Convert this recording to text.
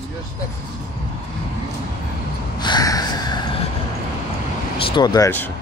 Что дальше?